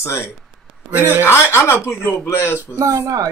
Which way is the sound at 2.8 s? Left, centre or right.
Right.